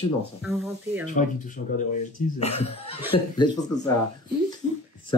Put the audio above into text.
Ça. Inventé. Je crois qu'il touche encore des royalties. Mais je pense que ça.